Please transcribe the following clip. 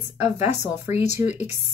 It's a vessel for you to